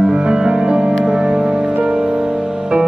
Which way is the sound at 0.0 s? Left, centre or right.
Right.